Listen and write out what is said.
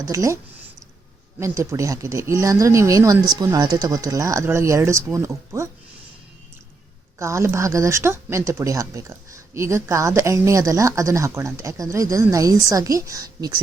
ಅದರಲ್ಲೇ ಮೆಂತ್ಯ ಪುಡಿ ಹಾಕಿದೆ. ಇಲ್ಲಾಂದ್ರೆ ನೀವೇನು 1 ಸ್ಪೂನ್ ಅಳತೆ ತಗೋತಿರಲ್ಲ, ಅದರೊಳಗೆ 2 ಸ್ಪೂನ್ ಉಪ್ಪು, ಕಾಲು ಭಾಗದಷ್ಟು ಮೆಂತ್ಯ ಪುಡಿ ಹಾಕಬೇಕು. ಈಗ ಕಾದ ಎಣ್ಣೆ ಅದಲ್ಲ, ಅದನ್ನು ಹಾಕೋಣಂತೆ. ಯಾಕಂದರೆ ಇದನ್ನು ನೈಸಾಗಿ ಮಿಕ್ಸಿ.